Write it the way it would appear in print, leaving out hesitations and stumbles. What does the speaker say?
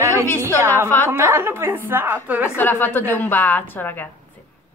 Io ho visto la foto. Ma come hanno pensato? Ho visto la foto di un bacio, ragazzi.